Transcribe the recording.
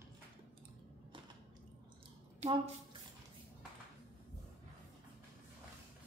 Ngon.